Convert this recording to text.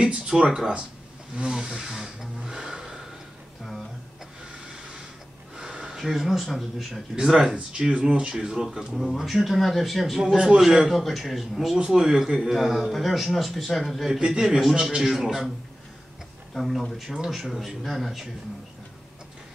30-40 раз. Ну, кошмар. Ну, так. Через нос надо дышать? Без разницы, через нос, через рот, как угодно. Ну, вообще-то надо всем всегда дышать только через нос. Ну, в условиях да, потому что у нас специально для этого эпидемии лучше через нос. Там много чего, что всегда надо через нос. Да.